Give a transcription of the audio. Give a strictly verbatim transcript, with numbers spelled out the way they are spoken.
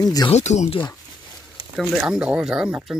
Dở thương chưa? Trong đây ẩm độ rỡ mọc trên.